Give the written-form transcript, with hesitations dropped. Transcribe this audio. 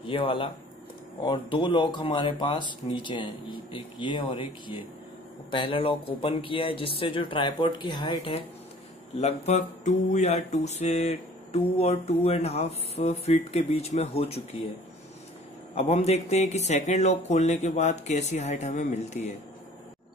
ये वाला, और दो लॉक हमारे पास नीचे हैं, एक ये और एक ये। पहला लॉक ओपन किया है, जिससे जो ट्राइपॉड की हाइट है लगभग 2 या 2 से 2 और 2.5 फीट के बीच में हो चुकी है। अब हम देखते हैं कि सेकंड लॉक खोलने के बाद कैसी हाइट हमें मिलती है।